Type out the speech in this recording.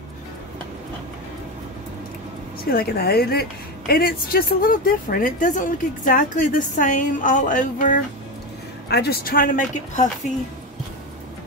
See, look at that. And it's just a little different. It doesn't look exactly the same all over. I just trying to make it puffy.